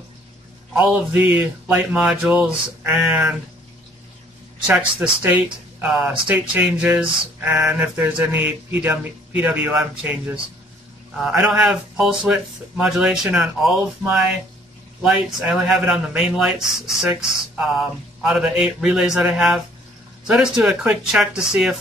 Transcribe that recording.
All of the light modules and checks the state changes, and if there's any PWM changes. I don't have pulse width modulation on all of my lights. I only have it on the main lights, 6 out of the 8 relays that I have. So I just do a quick check to see if